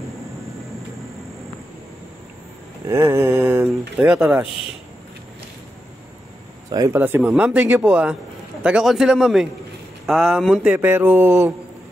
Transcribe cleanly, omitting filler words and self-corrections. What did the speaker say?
And Toyota Rush. So ayun pala si ma'am. Ma'am, thank you po ah. Taga-kon sila ma'am eh. Munti pero.